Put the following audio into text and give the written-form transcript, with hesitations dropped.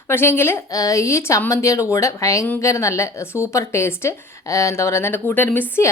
പക്ഷേങ്കിൽ ഈ ചമ്മന്തിയുടെ കൂടെ ഭയങ്കര നല്ല സൂപ്പർ ടേസ്റ്റ്. എന്താ പറയുക, എന്റെ കൂട്ടുകാർ മിസ്.